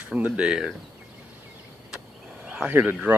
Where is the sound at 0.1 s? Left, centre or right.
Centre.